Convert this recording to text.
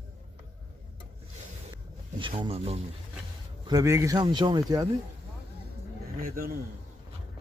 Нишон надод. Пробегишам нишон метиҳади? Медонам.